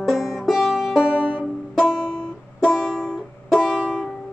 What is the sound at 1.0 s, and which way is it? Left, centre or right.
Music, right.